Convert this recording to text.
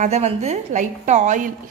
அதை வந்து லைட்டாக ஆயில்.